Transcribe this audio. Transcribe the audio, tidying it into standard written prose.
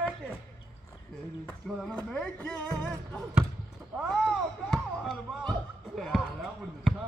Make it. It's gonna make it. Oh, no, out of bounds. Yeah, that was a